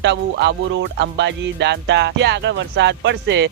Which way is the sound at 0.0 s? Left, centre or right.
Right.